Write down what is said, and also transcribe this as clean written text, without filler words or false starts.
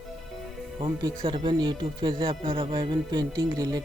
Home picture pen YouTube পেজে আপনারা পাইবেন পেন্টিং রিলেটেড।